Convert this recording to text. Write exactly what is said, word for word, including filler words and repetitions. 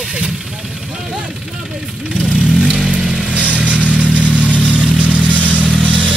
Слабое звено.